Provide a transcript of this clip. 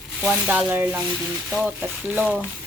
$1 lang din to, tatlo.